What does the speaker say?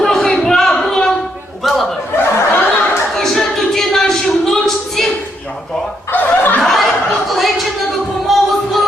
Слухай, бабо, Убила би. а ну, кажи тоді нашій внучці, Я готова? най покличе на допомогу свого.